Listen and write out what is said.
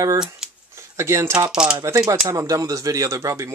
Again, top 5. I think by the time I'm done with this video, there'll probably be